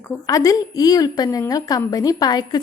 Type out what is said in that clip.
അതിൽ ഈ ഉൽപ്പന്നങ്ങൾ കമ്പനി പാക്ക്.